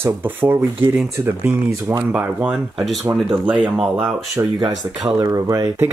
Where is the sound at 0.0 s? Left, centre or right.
Right.